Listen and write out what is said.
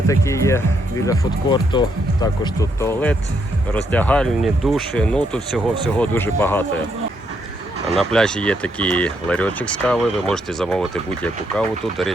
Такі є біля фудкорту. Також тут туалет, роздягальні, душі. Ну, тут всього-всього дуже багато. А на пляжі є такий ларьочок з кавою. Ви можете замовити будь-яку каву. Тут, до речі,